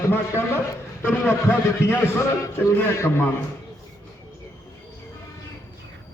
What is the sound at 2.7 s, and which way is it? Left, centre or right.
Speech, left.